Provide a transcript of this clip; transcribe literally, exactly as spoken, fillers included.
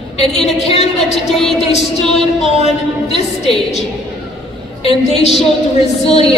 And in Canada today, they stood on this stage and they showed the resilience.